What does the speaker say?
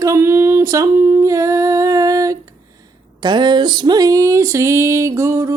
சம்யக் தஸ்மை ஸ்ரீ.